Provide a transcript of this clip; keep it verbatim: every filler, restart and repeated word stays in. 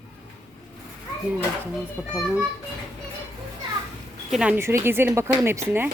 Ne alacağız bakalım. Gel anne, şöyle gezelim bakalım hepsine.